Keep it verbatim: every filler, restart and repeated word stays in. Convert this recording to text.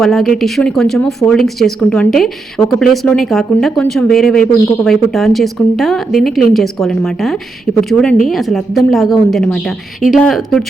అలాగే టిష్యూని కొంచెము ఫోల్డింగ్స్ చేసుకుంటూ, అంటే ఒక ప్లేస్లోనే కాకుండా కొంచెం వేరే వైపు ఇంకొక వైపు టర్న్ చేసుకుంటా దీన్ని క్లీన్ చేసుకోవాలన్నమాట. ఇప్పుడు చూడండి, అసలు అద్దం లాగా ఉంది అనమాట. ఇలా తుడుచు.